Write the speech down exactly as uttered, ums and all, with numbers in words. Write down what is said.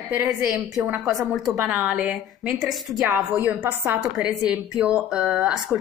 Per esempio, una cosa molto banale, mentre studiavo io in passato, per esempio, eh, ascoltavo